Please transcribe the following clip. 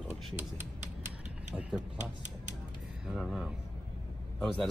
Little cheesy. Like they're plastic. I don't know. Oh, is that